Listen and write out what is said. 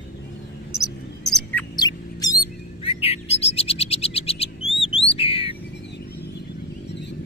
(no speech)